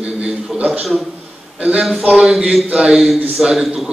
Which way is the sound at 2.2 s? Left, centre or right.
Centre.